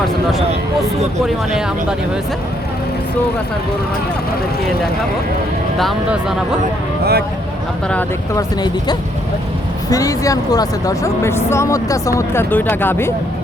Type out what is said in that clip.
পারছেন দর্শক, প্রচুর পরিমাণে আমদানি হয়েছে চৌগাছার গরুর হাটে। আপনাদেরকে দেখাবো, দাম দর জানাবো। আপনারা দেখতে পাচ্ছেন এইদিকে ফ্রিজিয়ান কোরাসের দর্শক, বেশ চমৎকার চমৎকার দুইটা গাভী।